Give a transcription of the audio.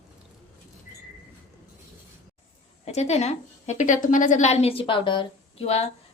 त्याच्यात आहे ना, ह्या पिठात तुम्हाला जर लाल मिरची पावडर किंवा